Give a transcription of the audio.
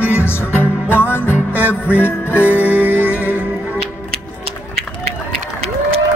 He's won everything.